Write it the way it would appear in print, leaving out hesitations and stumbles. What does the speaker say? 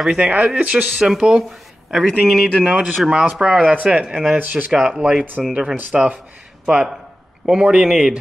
Everything. It's just simple. Everything you need to know, just your miles per hour, that's it. And then it's just got lights and different stuff. But what more do you need?